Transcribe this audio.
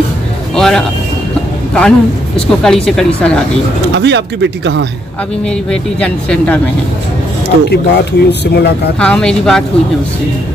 और कानून इसको कड़ी से कड़ी सजा दे। अभी आपकी बेटी कहाँ है? अभी मेरी बेटी जन सेंटर में है। तो आपकी बात हुई उससे, मुलाकात? हाँ, मेरी बात हुई है उससे।